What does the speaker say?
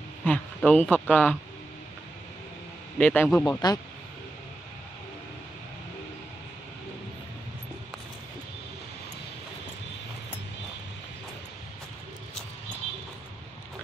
Tượng Phật Địa Tạng Vương Bồ Tát.